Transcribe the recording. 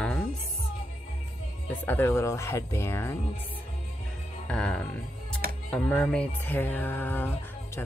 This other little headband, a mermaid tail, which I